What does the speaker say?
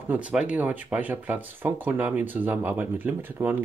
Nur 2 GB Speicherplatz, von Konami in Zusammenarbeit mit Limited Run.